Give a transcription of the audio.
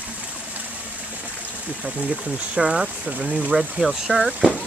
See if I can get some shots of the new redtail shark.